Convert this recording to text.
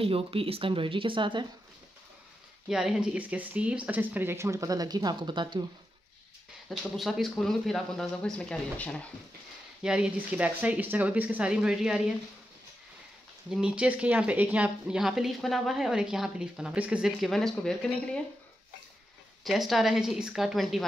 योक भी इसका एम्ब्रॉयडरी के साथ है। ये आ रहे हैं जी इसके स्लीव्स। अच्छा, इसमें रिजेक्शन मुझे पता लगी, मैं आपको बताती हूँ। जब इसका दूसरा पीस खोलूँगी फिर आपको अंदाज़ा होगा इसमें क्या रिजेक्शन है। यार ये जी इसकी बैक साइड, इस जगह पे भी इसके सारी एम्ब्रॉयडरी आ रही है। ये नीचे इसके यहाँ पे एक यहाँ पे लीफ बना हुआ है और एक यहाँ पे लीफ बना हुआ है। इसके जिप गिवन है इसको वेयर करने के लिए। चेस्ट आ रहा है जी इसका 21।